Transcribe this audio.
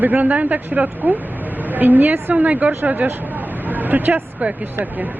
Wyglądają tak w środku i nie są najgorsze, chociaż to ciastko jakieś takie.